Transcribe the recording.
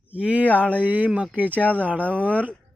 ही आळी मकेच्या झाडावर.